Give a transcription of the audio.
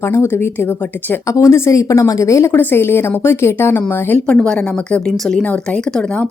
பண உதவி தேவைப்பட்டுச்சு. அப்போ வந்து சரி, இப்போ நம்ம அங்கே வேலை கூட செய்யலையே, நம்ம போய் கேட்டா நம்ம ஹெல்ப் பண்ணுவாரா நமக்கு அப்படின்னு சொல்லி நான் ஒரு தயக்கத்தோட தான்.